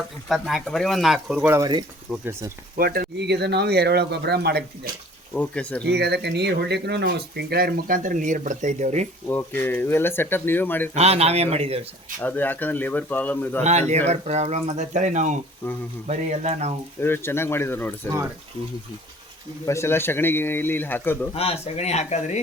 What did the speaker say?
24 ಬರೀ ಒಂದು ನಾಲ್ಕು ಹುರುಗಳವ ರೀ. Okay sir. ಒಟ್ಟು ಈಗ ಇದು ನಾವು ಎರೆಹುಳ ಗೊಬ್ಬರ ಮಾಡಕ್ತಿದ್ದೇವೆ. Okay sir. ಈಗ ಅದಕ್ಕೆ ನೀರು ಹೊಡ್ಲಿಕ್ಕೂ ನಾವು ಸ್ಪ್ರಿಂಕ್ಲರ್ ಮುಖಾಂತರ ನೀರು ಬಿಡ್ತಾ ಇದ್ದೇವ್ರಿ. ಓಕೆ, ಇವೆಲ್ಲ ಸೆಟಪ್ ನೀವೇ ಮಾಡಿರ್ತೀರಿ? ಹಾ, ನಾವೇ ಮಾಡಿದೇವ್ರಿ ಸರ್. ಅದು ಯಾಕಂದ್ರೆ ಲೇಬರ್ ಪ್ರಾಬ್ಲಮ್ ಇದು. ಹಾ, ಲೇಬರ್ ಪ್ರಾಬ್ಲಮ್ ಅದ ಹೇಳಿ ನಾವು ಹ್ಮ್ ಹ್ಮ್ ಹ್ಮ್ ಬರೀ ಎಲ್ಲ ನಾವು ಇದು ಚೆನ್ನಾಗಿ ಮಾಡಿದ್ರು ನೋಡಿ ಸರ್. ಹ್ಮ್ ಹ್ಮ್ ಹ್ಮ್ ಫಸ್ಟ್ ಎಲ್ಲ ಸಗಣಿ ಇಲ್ಲಿ ಇಲ್ಲಿ ಹಾಕೋದು. ಹಾ, ಸಗಣಿ ಹಾಕದ್ರಿ.